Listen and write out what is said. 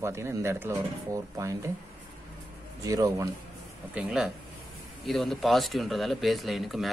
பார்த்தீங்கன்னா இந்த இடத்துல வரும் 4.01. ஓகேங்களா? இது வந்து பாசிட்டிவ்ன்றதால பேஸ் லைனுக்கு மேலே.